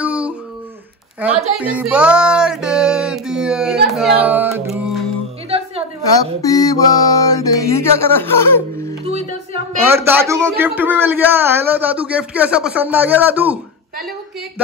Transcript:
Happy birthday dear Dadu, happy birthday. ये क्या कर रहा है तू? इधर से। और दादू को गिफ्ट भी मिल गया। हेलो दादू, गिफ्ट कैसा पसंद आ गया दादू? पहले वो केक।